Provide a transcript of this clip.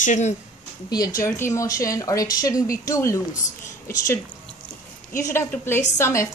Shouldn't be a jerky motion, or it shouldn't be too loose. You should have to place some effort.